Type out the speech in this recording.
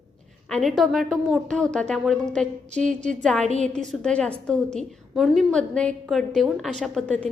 आणि टोमॅटो मोठा होता त्यामुळे मग त्याची जी जाडी आहे तीसुद्धा जास्त होती, म्हणून मी मधनं एक कट देऊन अशा पद्धतीने.